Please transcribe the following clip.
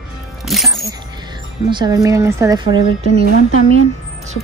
Vamos a ver. Vamos a ver, miren esta de Forever 21 también.